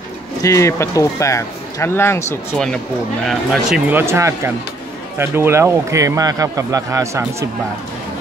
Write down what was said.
ที่ประตู 8 ชั้นล่างสุดสุวรรณภูมินะฮะมาชิมรสชาติกัน แต่ดูแล้วโอเคมากครับกับราคา 30 บาท